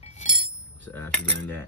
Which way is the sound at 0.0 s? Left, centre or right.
Centre.